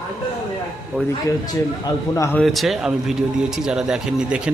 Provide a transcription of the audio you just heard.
ওইদিকে হচ্ছে আলপনা হয়েছে, আমি ভিডিও দিয়েছি, যারা দেখেননি দেখে।